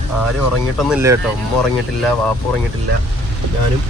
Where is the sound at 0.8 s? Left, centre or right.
Centre.